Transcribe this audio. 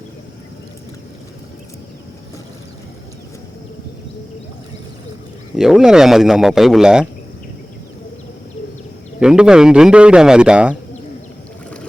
எவ்வளோ நேரம் ஏமாத்திட்டான்பா பைப்புல? ரெண்டு ரெண்டு வாட்டி ஏமாத்திட்டான்.